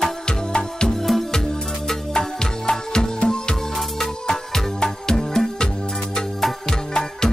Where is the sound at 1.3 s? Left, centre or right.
Centre.